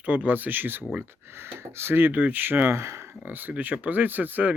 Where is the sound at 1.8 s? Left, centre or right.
Right.